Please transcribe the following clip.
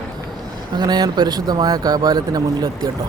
അങ്ങനെ ഞാൻ പരിശുദ്ധമായ കഅബാലയത്തിന്റെ മുന്നിലെത്തി കേട്ടോ.